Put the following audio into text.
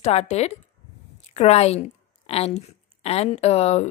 Started crying and